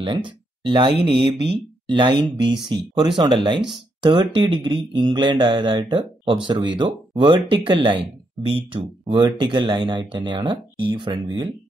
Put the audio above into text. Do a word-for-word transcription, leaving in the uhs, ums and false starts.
Length. Line A B, line B C horizontal lines thirty degree inclined ആയതായിട്ട് observe ചെയ്തു. Vertical line B two vertical line ആയിട്ട് തന്നെയാണ് ഈ front വ്യൂവിൽ.